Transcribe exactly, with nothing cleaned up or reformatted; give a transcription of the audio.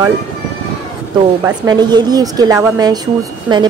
तो बस मैंने ये ली। उसके अलावा मैं शूज़ मैंने।